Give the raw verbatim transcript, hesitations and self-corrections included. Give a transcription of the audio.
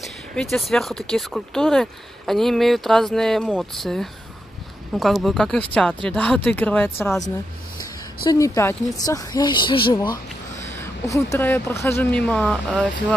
Видите, сверху такие скульптуры, они имеют разные эмоции. Ну, как бы, как и в театре, да, отыгрывается разное. Сегодня пятница, я еще жива. Утро я прохожу мимо э, филармонии.